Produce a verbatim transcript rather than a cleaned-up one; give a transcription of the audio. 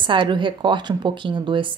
Recorte um pouquinho do excesso.